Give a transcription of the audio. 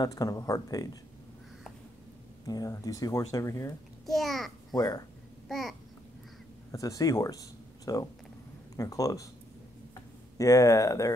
That's kind of a hard page. Yeah, do you see horse over here? Yeah. Where? But that's a seahorse, so you're close. Yeah, there.